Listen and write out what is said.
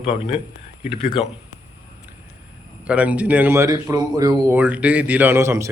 പറഞ്ഞ് ഇടിപ്പിക്കാം. കാരണം എഞ്ചിനീയർമാർ ഇപ്പോഴും ഒരു ഓൾഡ് ഇതിലാണോ സംശയം.